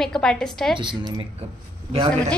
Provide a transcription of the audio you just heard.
Makeup artist है जिसने makeup.